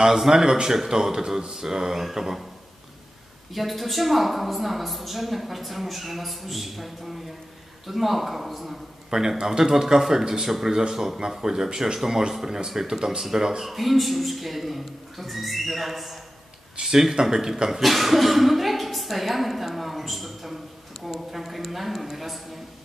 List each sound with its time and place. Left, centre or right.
0.0 s speech: centre
3.5 s speech: centre
9.1 s speech: centre
13.7 s speech: centre